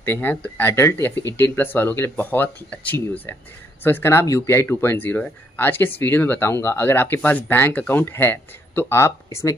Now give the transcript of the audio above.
हैं तो एडल्ट या फिर 18+ वालों के लिए बहुत ही अच्छी न्यूज़ है। सो इसका नाम UPI 2.0 है। आज के इस वीडियो में बताऊंगा अगर आपके पास बैंक अकाउंट है तो आप इसमें।